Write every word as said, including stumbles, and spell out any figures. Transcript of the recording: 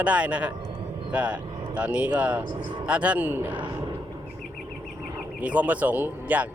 ได้นะฮะ ก็ตอนนี้ก็ถ้าท่าน มีความประสงค์อยาก